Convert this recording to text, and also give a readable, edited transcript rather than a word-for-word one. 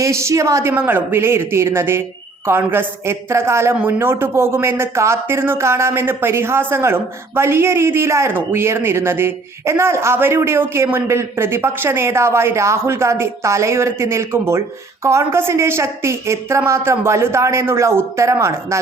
ദേശീയ മാധ്യമങ്ങളും വിലയിരുത്തിയിരുന്നത്. കോൺഗ്രസ് എത്ര കാലം മുന്നോട്ടു പോകുമെന്ന് കാത്തിരുന്നു കാണാമെന്ന് പരിഹാസങ്ങളും വലിയ രീതിയിലായിരുന്നു ഉയർന്നിരുന്നത്. എന്നാൽ അവരുടെയൊക്കെ മുൻപിൽ പ്രതിപക്ഷ നേതാവായി രാഹുൽ ഗാന്ധി തലയുയർത്തി നിൽക്കുമ്പോൾ കോൺഗ്രസിന്റെ ശക്തി എത്രമാത്രം വലുതാണെന്നുള്ള ഉത്തരമാണ്.